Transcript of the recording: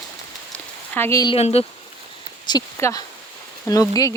ಹಾಗೆ ಇಲ್ಲಿ ಒಂದು ಚಿಕ್ಕ ನುಗ್ಗೆ.